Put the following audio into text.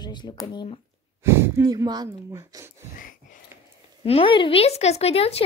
Žaisliuką neįmanoma. Neįmanoma. Nu ir viskas, kodėl čia?